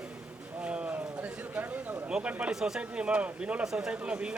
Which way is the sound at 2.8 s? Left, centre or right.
Centre.